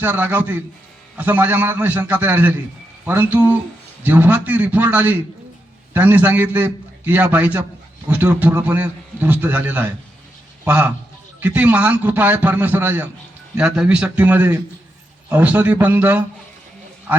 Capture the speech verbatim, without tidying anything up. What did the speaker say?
रागावतील असं माझ्या मनात माझी शंका तयार झाली. परंतु जेव्हा ती रिपोर्ट आली, त्यांनी सांगितले की या बाईच्या कुष्ठरोग पूर्णपणे दुरुस्त झालेला आहे. पहा, किती महान कृपा आहे परमेश्वराच्या या दैवी शक्तीमध्ये. औषधी बंद.